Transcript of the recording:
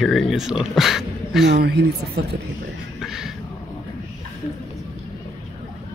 Hearing yourself. No, he needs to flip the paper.